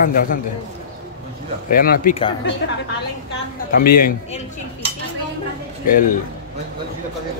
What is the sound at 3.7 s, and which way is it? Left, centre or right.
Speech, left.